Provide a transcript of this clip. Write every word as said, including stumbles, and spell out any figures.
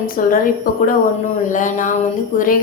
சொல்கிறாரு, இப்போ கூட ஒன்றும் இல்லை, நான் வந்து குதிரை.